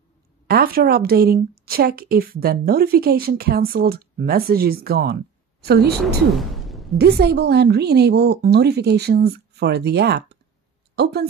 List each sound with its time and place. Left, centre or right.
0.5 s a woman's voice: right
6.3 s a sound: centre
7.0 s a woman's voice: right